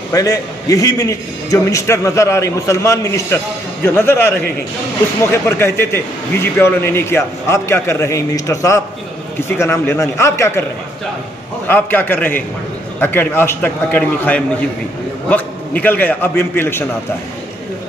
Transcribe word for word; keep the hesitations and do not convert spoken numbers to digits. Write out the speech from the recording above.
पहले यही मिनि, जो मिनिस्टर नज़र आ रहे, मुसलमान मिनिस्टर जो नज़र आ रहे हैं, उस मौके पर कहते थे बीजेपी वालों ने नहीं किया, आप क्या कर रहे हैं मिनिस्टर साहब? किसी का नाम लेना नहीं, आप क्या कर रहे हैं, आप क्या कर रहे हैं? अकेडमी आज तक अकेडमी कायम नहीं हुई, वक्त निकल गया, अब एमपी इलेक्शन आता है।